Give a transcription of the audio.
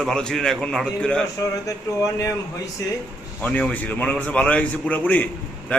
ভালো ছিলেন, এখন হঠাৎ করে? 3 বছর হয়তো একটু অনিয়ম হয়েছে। অনিয়ম হয়েছিল, মনে করছেন ভালো হয়ে গেছে পুরোপুরি।